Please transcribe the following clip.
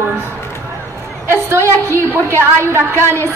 Estoy aquí porque hay huracanes.